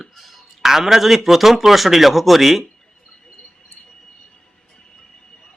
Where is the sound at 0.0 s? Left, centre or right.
Centre.